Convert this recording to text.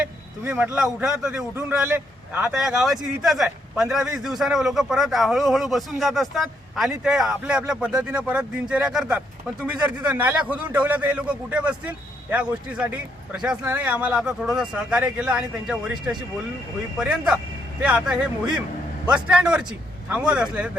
तुम्ही म्हटला उठा तर ते उठून राहिले. आता या गावाची रीतच आहे, 15-20 दिवसाने लोक परत हळूहळू बसून जात असतात आणि ते आपल्या आपल्या पद्धतीने परत दिनचर्या करतात. पण तुम्ही जर तिथं नाल्या खोदून ठेवल्या तर हे लोक कुठे बसतील? या गोष्टीसाठी प्रशासनाने आम्हाला आता थोडंसं सहकार्य केलं आणि त्यांच्या वरिष्ठाशी बोलून होईपर्यंत ते आता हे मोहीम बस स्टँडवरची थांबवत असल्याचे.